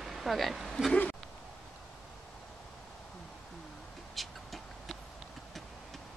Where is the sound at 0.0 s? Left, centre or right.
Centre.